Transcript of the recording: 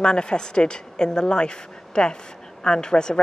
Manifested in the life, death and resurrection.